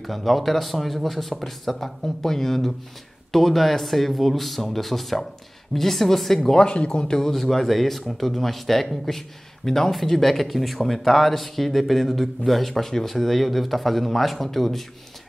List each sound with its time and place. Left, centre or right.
0.0 s speech: centre
6.6 s speech: left
7.2 s speech: centre